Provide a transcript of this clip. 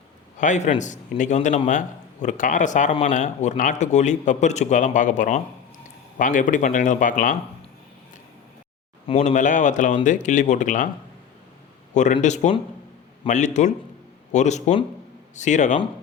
Hi friends, இன்றைக்கி வந்து நம்ம ஒரு கார சாரமான ஒரு நாட்டுக்கோழி பெப்பர் சுக்கா தான் பார்க்க போகிறோம். வாங்க எப்படி பண்ணுறதுன்னு பார்க்கலாம். 3 மிளகா வத்தலை வந்து கிள்ளி போட்டுக்கலாம். ஒரு 2 ஸ்பூன் மல்லித்தூள், 1 ஸ்பூன் சீரகம்.